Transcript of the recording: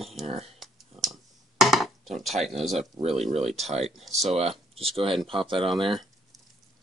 Here. Don't tighten those up really, really tight. So just go ahead and pop that on there.